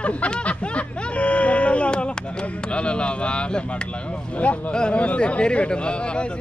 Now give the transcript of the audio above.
ल ल ल, अब आफ्नो बाटो लाग्यो। नमस्ते, फेरि भेटौँ।